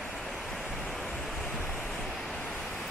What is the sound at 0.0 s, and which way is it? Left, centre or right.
Waves, centre.